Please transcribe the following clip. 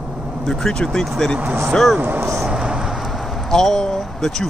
The creature thinks that it deserves all that you